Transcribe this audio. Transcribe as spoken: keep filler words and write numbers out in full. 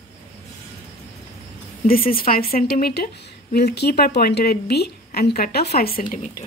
This is five centimeter. We'll keep our pointer at B and cut off five centimeter.